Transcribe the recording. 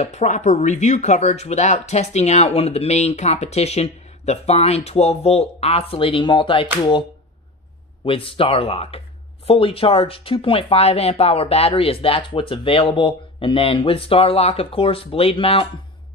A proper review coverage without testing out one of the main competition, the Fein 12 volt oscillating multi-tool with Starlock. Fully charged 2.5 amp hour battery, as that's what's available. And then with Starlock, of course, blade mount.